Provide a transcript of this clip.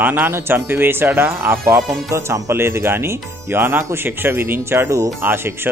యోనాను చంపివేశాడా? ఆ కోపంతో చంపలేదు, గాని యోనాకు శిక్ష విధించాడు. ఆ శిక్ష